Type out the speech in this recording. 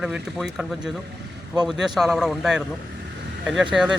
വീട്ടിൽ പോയി കൺഫേം ചെയ്തു. അപ്പോൾ ഉദ്ദേശിച്ച ആളവിടെ ഉണ്ടായിരുന്നു. അതിനുശേഷം ഏകദേശം.